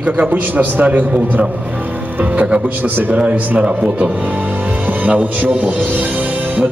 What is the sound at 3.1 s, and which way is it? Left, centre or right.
Speech, right.